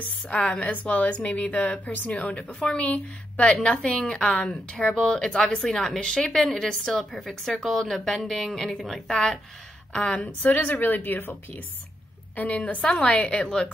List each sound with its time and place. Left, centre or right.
0.4 s a woman's voice: left; by 9.2 s centre
9.9 s a woman's voice: left
10.5 s a woman's voice: left
12.4 s a woman's voice: left